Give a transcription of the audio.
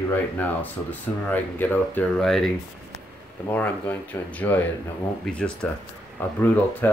Right now, so the sooner I can get out there riding, the more I'm going to enjoy it, and it won't be just a brutal test.